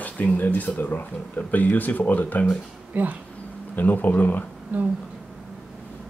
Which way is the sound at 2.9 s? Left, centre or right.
Right.